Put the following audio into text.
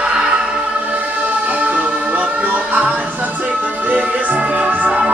I cover up your eyes, I take the biggest piece.